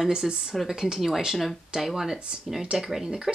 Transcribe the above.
And this is sort of a continuation of day one. It's, you know, decorating the